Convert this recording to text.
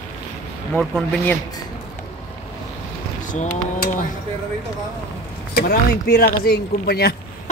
More convenient. So, maraming pira kasi yung kumpanya.